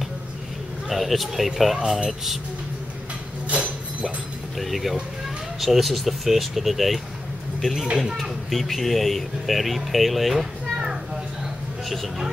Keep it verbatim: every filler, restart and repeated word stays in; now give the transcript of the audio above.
Uh, it's paper and it's, well, there you go. So this is the first of the day. Billy Wint V P A Very Pale Ale, which is unusual.